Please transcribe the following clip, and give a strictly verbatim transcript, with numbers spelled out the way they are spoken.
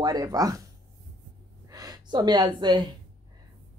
Whatever. So me I say,